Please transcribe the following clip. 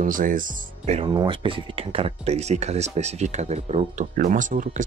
Entonces, pero no especifican características específicas del producto. Lo más seguro que